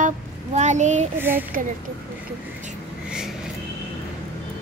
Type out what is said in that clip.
वाले red colour के फूल के बीच।